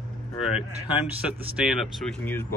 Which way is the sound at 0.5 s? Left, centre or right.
Centre.